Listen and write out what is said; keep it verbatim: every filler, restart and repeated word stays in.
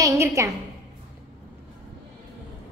எங்கே இருக்கேன்?